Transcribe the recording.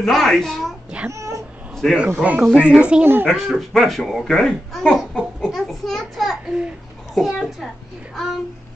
Nice. Yep. Go Santa comes see listen to you. Santa. Extra special, okay? And Santa.